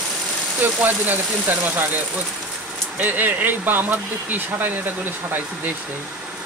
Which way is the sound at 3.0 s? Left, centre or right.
Right.